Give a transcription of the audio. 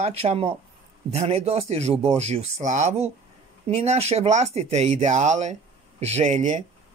Shvaćamo da ne dostižu Božju slavu, ni naše vlastite ideale, želje.